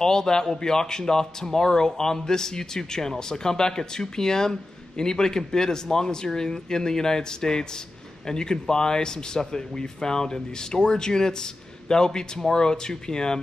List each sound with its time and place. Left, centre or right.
0.0 s speech: centre